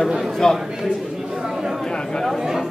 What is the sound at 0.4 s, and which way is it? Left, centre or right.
Speech, centre.